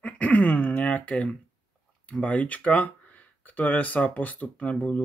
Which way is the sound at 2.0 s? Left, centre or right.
Centre.